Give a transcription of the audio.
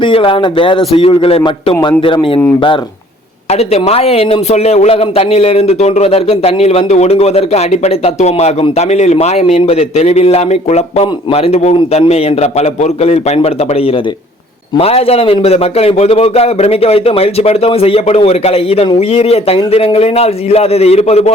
வேத செய்யுள்களை மட்டும் மந்திரம் என்பர். அடுத்து மாயை என்னும் சொல்லே உலகம் தன்னிலிருந்து தோன்றுவதற்கும் தன்னில் வந்து ஒடுங்குவதற்கும் அடிப்படை தத்துவமாகும். தமிழில் மாயம் என்பது தெளிவில்லாமை, குழப்பம், மறைந்து போகும் தன்மை என்ற பல பொருட்களில் பயன்படுத்தப்படுகிறது. மாயாஜாலம் என்பது மக்களின் பொழுதுபோக்காக பிரமிக்க வைத்து மகிழ்ச்சிப்படுத்தவும் செய்யப்படும் ஒரு கலை. இதன் உயிரிய தந்திரங்களினால் இல்லாததை இருப்பது போல்.